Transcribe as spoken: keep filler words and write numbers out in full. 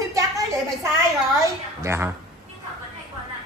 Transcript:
Chắc á, vậy mày sai rồi. Dạ hả?